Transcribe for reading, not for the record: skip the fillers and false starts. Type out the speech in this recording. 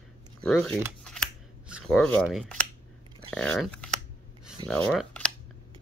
Grookey, Scorbunny, Aaron, Snorunt.